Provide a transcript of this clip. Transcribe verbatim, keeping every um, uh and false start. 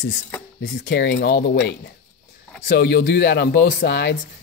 This is, this is carrying all the weight. So you'll do that on both sides.